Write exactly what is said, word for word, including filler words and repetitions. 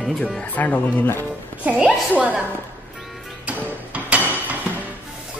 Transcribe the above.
肯定举不起来，三十多公斤呢。谁说的？